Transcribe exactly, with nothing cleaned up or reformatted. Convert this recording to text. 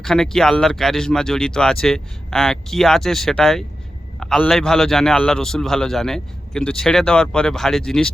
এখানে কি আল্লাহর কারিশমা জড়িত আছে, কি আছে সেটাই আল্লাহ ভালো জানে, আল্লাহ রসুল ভালো জানে। কিন্তু ছেড়ে দেওয়ার পরে ভারী জিনিস।